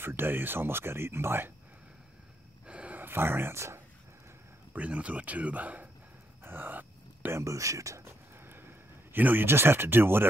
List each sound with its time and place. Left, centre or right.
0.0 s speech: right
2.6 s a sound: right
3.0 s speech: right
3.5 s speech: right
4.7 s speech: right
6.4 s a sound: right
7.3 s speech: right
8.5 s a sound: right
9.5 s speech: right